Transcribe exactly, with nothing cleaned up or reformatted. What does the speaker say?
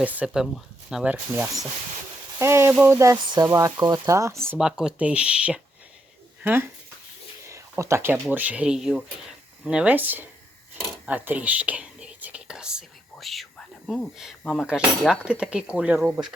Висипемо наверх м'ясо. Ей, буде смакота, смакотища. Га? Отак я борщ грію. Не весь, а трішки. Дивіться, який красивий борщ у мене. М, Мама каже, як ти такий колір робиш?